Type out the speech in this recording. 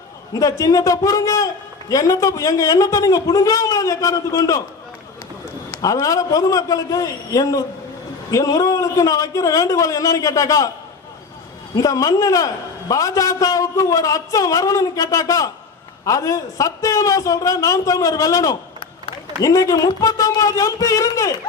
இந்த சின்னத்தை புடுங்க, எங்க எண்ணத்தை நீங்க புடுங்கவே முடியாது எக்காரணத்துக்கு கொண்டும். அதனால பொதுமக்களுக்கு என் உறவுகளுக்கு நான் வைக்கிற வேண்டுகோள் என்னன்னு கேட்டாக்கா, இந்த மண்ணில் பாஜகவுக்கு ஒரு அச்சம் வரணும்னு கேட்டாக்கா அது சத்தியமா சொல்றேன், நாம் தமிழர் வெல்லணும். இன்னைக்கு 39 எம்பி இருந்து.